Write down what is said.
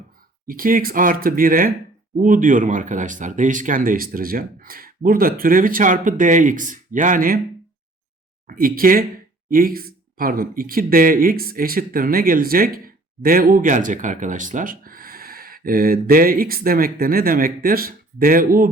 2x artı 1'e u diyorum arkadaşlar. Değişken değiştireceğim. Burada türevi çarpı dx, yani 2x pardon 2dx eşittir ne gelecek? Du gelecek arkadaşlar. Dx demek de ne demektir? Du.